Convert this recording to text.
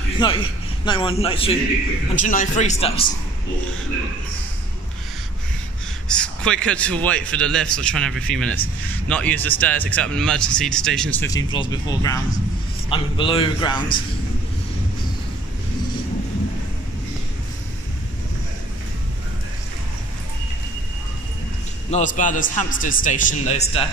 90, 91, 92, 193 steps. It's quicker to wait for the lifts or train every few minutes. Not use the stairs except in emergency. The station's 15 floors before ground. I'm below ground. Not as bad as Hampstead Station, those stairs.